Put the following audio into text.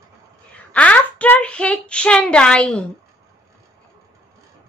After H and I.